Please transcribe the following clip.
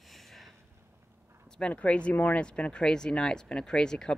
It's been a crazy morning. It's been a crazy night. It's been a crazy couple.